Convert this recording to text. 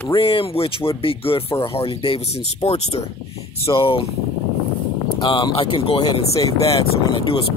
rim, which would be good for a Harley Davidson Sportster. So I can go ahead and save that. So when I do a